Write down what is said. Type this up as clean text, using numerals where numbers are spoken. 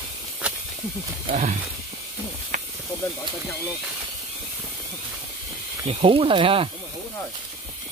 Không nên gọi tên nhau luôn. Chỉ hú thôi ha. Đúng rồi, hú thôi.